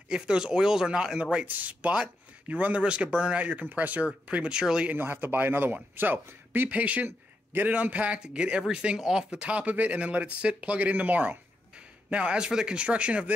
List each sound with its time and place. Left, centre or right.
0.1 s speech: centre
4.9 s speech: right